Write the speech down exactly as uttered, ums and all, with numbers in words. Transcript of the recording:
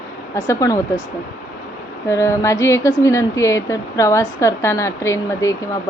असं पण होत असतं. तर माझी एकच विनंती आहे, तर प्रवास करताना ट्रेनमध्ये किंवा.